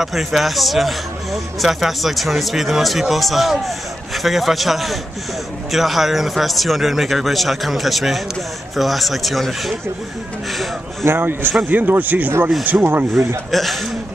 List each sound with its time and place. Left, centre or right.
0.0 s a man's voice: centre
11.1 s a man's voice: right
13.5 s a man's voice: centre